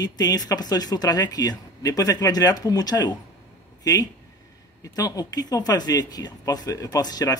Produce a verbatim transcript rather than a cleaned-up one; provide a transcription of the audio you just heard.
E tem esse capacitor de filtragem aqui. Depois aqui vai direto pro multi I O, ok? Então, o que que eu vou fazer aqui? Eu posso, eu posso tirar.